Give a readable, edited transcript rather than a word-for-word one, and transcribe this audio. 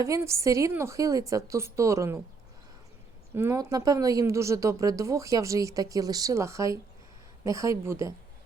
Він все рівно хилиться в ту сторону. Ну, от, напевно, їм дуже добре двох, я вже їх так і лишила, нехай буде.